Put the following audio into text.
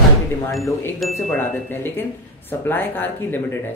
Car की demand लोग एकदम से बढ़ा देते हैं, लेकिन सप्लाई कार की लिमिटेड है।